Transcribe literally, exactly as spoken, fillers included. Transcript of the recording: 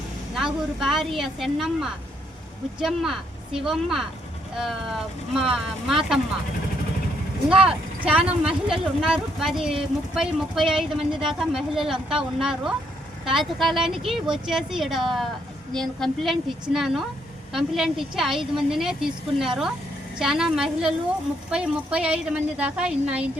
నాగూరు భార్య సెన్నమ్మ, బుజ్జమ్మ, శివమ్మ, ఆ, మా మాతమ్మ, ఇంకా చాలా మహిళలు ఉన్నారు. పది ముప్పై ముప్పై ఐదు మంది దాకా మహిళలు అంతా ఉన్నారు. తాత్కాలానికి వచ్చేసి ఇక్కడ నేను కంప్లైంట్ ఇచ్చినాను. కంప్లైంట్ ఇచ్చి ఐదు మందినే తీసుకున్నారు. చాలా మహిళలు ముప్పై ముప్పై ఐదు మంది దాకా నా ఇంటి.